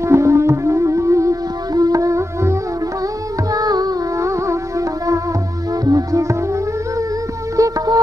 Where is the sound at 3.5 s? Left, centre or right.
Right.